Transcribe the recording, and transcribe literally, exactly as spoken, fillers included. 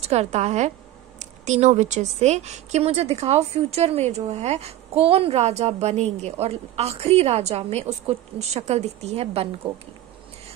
करता है तीनों विचेस से कि मुझे दिखाओ फ्यूचर में जो है कौन राजा बनेंगे, और आखिरी राजा में उसको शक्ल दिखती है बनको की।